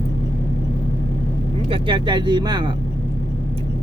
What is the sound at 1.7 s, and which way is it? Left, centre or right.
Speech, centre.